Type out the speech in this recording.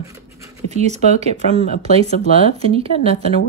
If you spoke it from a place of love, then you got nothing to worry.